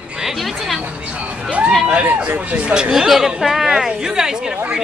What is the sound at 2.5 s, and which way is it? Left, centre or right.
Speech, right.